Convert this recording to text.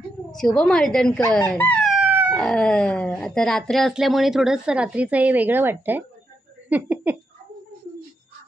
शुभम हळदणकर. आता रात्र असल्यामुळे थोडंसं रात्रीचं हे वेगळं वाटतंय.